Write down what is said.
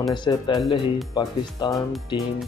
होने से पहले ही पाकिस्तान टीम।